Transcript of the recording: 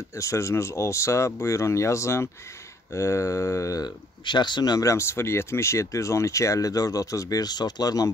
Sözünüz olsa buyurun yazın. Şəxsi nömrəm 070 712 54 31. Sortlarla.